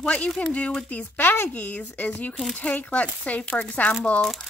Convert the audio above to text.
What you can do with these baggies is you can take, let's say, for example,